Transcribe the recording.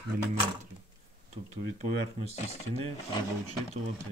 мм. Тобто від поверхності стіни треба учитувати.